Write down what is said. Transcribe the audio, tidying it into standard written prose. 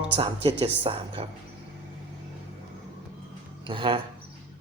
3773 ครับ นะฮะ